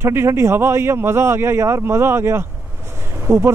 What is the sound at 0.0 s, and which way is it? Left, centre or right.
Speech, right.